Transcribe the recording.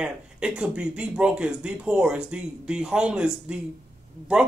It could be the brokest, the poorest, the homeless, the broke.